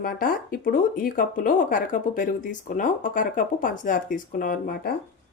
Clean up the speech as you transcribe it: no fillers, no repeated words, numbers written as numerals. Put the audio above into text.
అనమాట. ఇప్పుడు ఈ కప్పులో ఒక అరకప్పు పెరుగు తీసుకున్నాం, ఒక అరకప్పు పంచదార తీసుకున్నాం అనమాట.